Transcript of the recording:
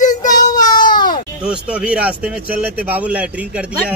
दोस्तों अभी रास्ते में चल रहे थे, बाबू लैटरिन कर दिया।